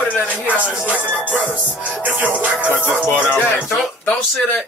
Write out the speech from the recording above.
Cut this part out right. Don't say that.